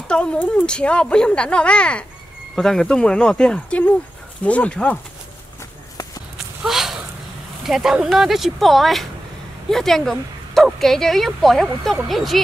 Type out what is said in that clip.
Tao muốn muốn chiếu bây giờ đã nọ mà. Bây giờ người tôi muốn nó tiền. Chị mua. Muốn muốn chiếu. Thế tao muốn nó cái chỉ bỏ ấy. Giờ tiền cũng tao kể cho ý bỏ theo của tao cũng gì.